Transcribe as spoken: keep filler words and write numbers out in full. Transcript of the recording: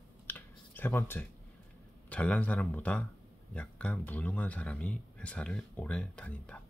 세 번째, 잘난 사람보다 약간 무능한 사람이 회사를 오래 다닌다.